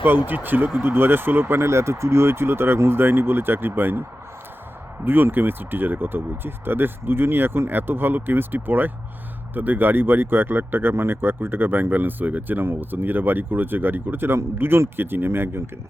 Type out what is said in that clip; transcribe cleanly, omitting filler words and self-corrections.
পাওয়া উচিত ছিল, কিন্তু 2016 প্যানেলে এত চুরি হয়েছিল, তারা ঘুষ দেয়নি বলে চাকরি পায়নি। দুজন কেমিস্ট্রি টিচারের কথা বলছি, তাদের দুজনই এখন এত ভালো কেমিস্ট্রি পড়ায়, তাদের গাড়ি বাড়ি কয়েক লাখ টাকা, মানে কয়েক কোটি টাকা ব্যাংক ব্যালেন্স হয়ে গেছে, এরকম অবস্থা। নিজেরা বাড়ি করেছে, গাড়ি করেছে, এরকম দুজনকে চিনি আমি, একজনকে না।